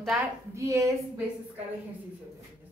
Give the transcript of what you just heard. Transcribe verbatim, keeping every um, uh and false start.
Contar diez veces cada ejercicio.